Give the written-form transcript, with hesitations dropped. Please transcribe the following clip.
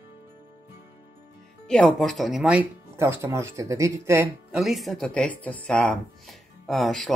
I evo, poštovani moji, kao što možete da vidite, lisnato testo sa